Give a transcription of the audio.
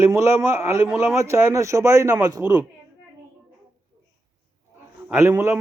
আলিমুলামা চায় না সবাই নামাজ পড়ুক। আলিমুলামা।